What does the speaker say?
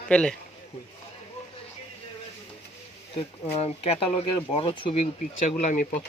পেলে। তো ক্যাটালগের বড় ছবি পিকচারগুলো আমি প্রথম।